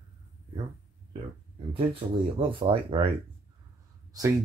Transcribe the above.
Yep. Intentionally, it looks like, right? See,